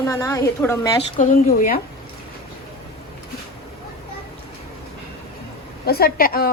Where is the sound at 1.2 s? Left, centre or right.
Left.